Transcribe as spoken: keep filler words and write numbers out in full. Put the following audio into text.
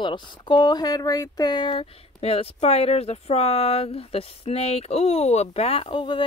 A little skull head right there. We have the spiders, the frog, the snake. Ooh, a bat over there.